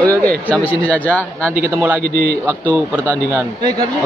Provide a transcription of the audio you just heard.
Oke, sampai sini saja. Nanti ketemu lagi di waktu pertandingan.